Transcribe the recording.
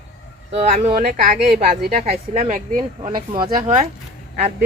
তো আমি অনেক আগে এই ভাজিটা খাইছিলাম একদিন, অনেক মজা হয়। আর।